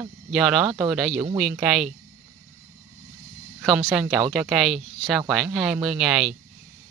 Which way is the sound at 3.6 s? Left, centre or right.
Centre.